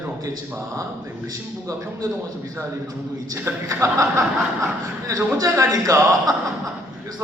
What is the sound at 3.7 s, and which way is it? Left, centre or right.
Speech, right.